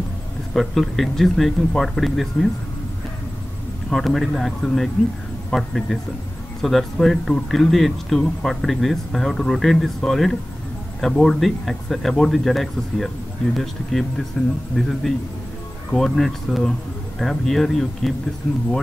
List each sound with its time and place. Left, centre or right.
0.5 s speech: centre
3.9 s speech: centre
14.3 s speech: centre